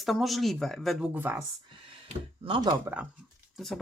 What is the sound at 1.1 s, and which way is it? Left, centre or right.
Speech, right.